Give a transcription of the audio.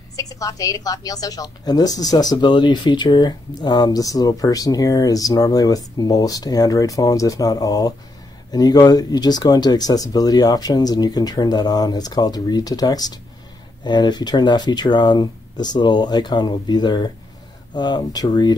6 o'clock to 8 o'clock meal social. And this accessibility feature, this little person here is normally with most Android phones, if not all. And you just go into accessibility options and you can turn that on. It's called read to text. And if you turn that feature on, this little icon will be there to read.